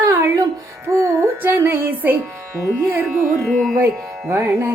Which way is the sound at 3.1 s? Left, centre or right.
Centre.